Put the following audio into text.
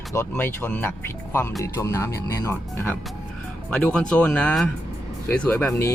รถไม่ชนหนักพลิกคว่ำหรือจมน้ำอย่างแน่นอนนะครับ มาดูคอนโซลนะ สวยๆแบบนี้